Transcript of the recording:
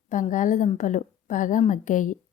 బంగాళదుంపలు బాగా మగ్గాయి.